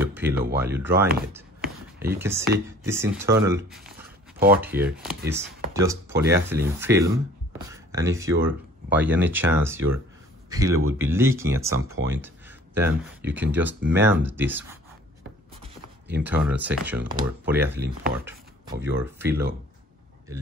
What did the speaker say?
Your pillow while you're drying it. And you can see this internal part here is just polyethylene film, and if you're by any chance your pillow would be leaking at some point, then you can just mend this internal section or polyethylene part of your Fillo.